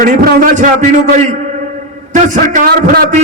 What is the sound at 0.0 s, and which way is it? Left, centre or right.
A man's voice, right.